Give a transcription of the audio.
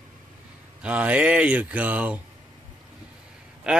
Ah, here you go.